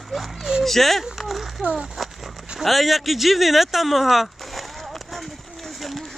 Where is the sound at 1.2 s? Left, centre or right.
Centre.